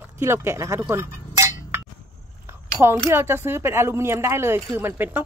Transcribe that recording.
ที่เราแกะนะคะ ทุกคน ของที่เราจะซื้อเป็นอลูมิเนียมได้เลย คือมันเป็นต้อง